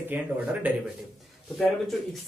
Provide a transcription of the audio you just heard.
Second order derivative. तो प्यारे बच्चों,